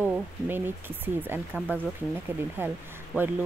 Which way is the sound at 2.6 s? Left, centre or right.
Centre.